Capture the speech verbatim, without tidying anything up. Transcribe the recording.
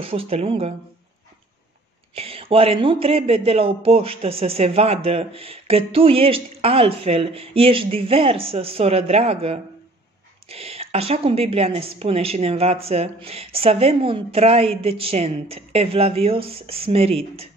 Fustă lungă? Oare nu trebuie de la o poștă să se vadă că tu ești altfel, ești diversă, soră dragă? Așa cum Biblia ne spune și ne învață să avem un trai decent, evlavios, smerit.